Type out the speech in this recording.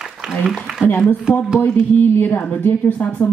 है। अनि हाम्रो स्पट बोयदेखि लिएर हाम्रो डिरेक्टर साहबसम्म।